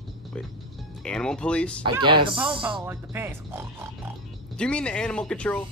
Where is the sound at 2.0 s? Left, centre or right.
Centre.